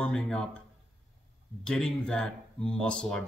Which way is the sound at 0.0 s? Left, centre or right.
Centre.